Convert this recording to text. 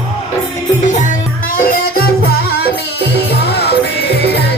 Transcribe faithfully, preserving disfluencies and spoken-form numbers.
Vinayaka Swami.